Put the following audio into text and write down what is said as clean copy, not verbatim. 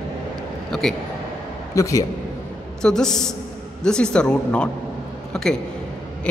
Okay, look here. So this is the root node. Okay.